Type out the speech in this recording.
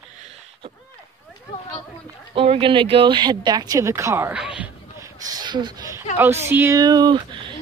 We're gonna go head back to the car. I'll see you.